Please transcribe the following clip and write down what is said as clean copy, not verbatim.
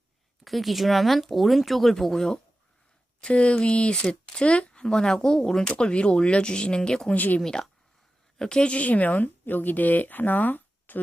그 기준으로 하면 오른쪽을 보고요. 트위스트 한번 하고 오른쪽을 위로 올려주시는 게 공식입니다. 이렇게 해주시면 여기 네, 하나, 둘,